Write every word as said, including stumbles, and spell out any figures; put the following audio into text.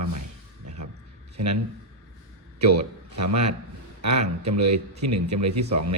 ใหม่นะครับ ฉะนั้น โจทก์สามารถอ้างจำเลยที่ หนึ่ง จำเลยที่ สอง ใน